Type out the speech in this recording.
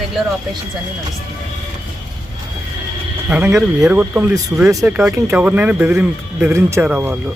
Regular operations అన్నీ నడుస్తున్నాయి. Madam గారు, వీరఘట్టంలో ఈ సురేషే కాక ఇంకెవరినైనా బెదిరించారా వాళ్ళు?